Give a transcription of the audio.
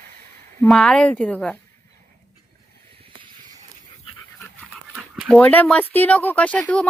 मारेल ती तुका. गोल्डन, मस्ती नको. कशा तू?